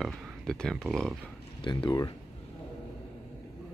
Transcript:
The Temple of Dendur.